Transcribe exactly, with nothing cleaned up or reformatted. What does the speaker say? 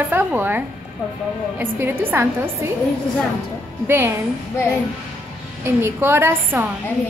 Por favor. Por favor. Espíritu Santo, ¿sí? Espíritu Santo. Ven. Ven. En mi corazón. En mi